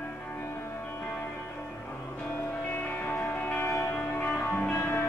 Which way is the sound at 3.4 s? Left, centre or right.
Left.